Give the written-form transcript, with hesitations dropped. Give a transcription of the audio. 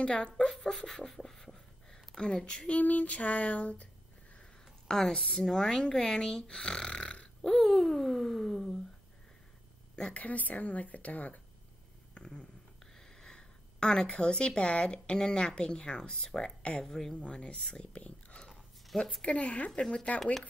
Dog, on a dreaming child, on a snoring granny. Ooh, that kind of sounded like the dog. On a cozy bed in a napping house where everyone is sleeping. What's going to happen with that Wake